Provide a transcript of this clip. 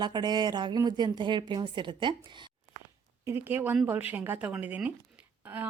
ಕಡೆ ರಾಗಿ ಮುದ್ದೆ ಅಂತ ಹೇಳಿ ಫೇಮಸ್ ಇರುತ್ತೆ. ಇದಕ್ಕೆ ಒಂದು ಬೌಲ್ ಶೇಂಗಾ ತೊಗೊಂಡಿದ್ದೀನಿ.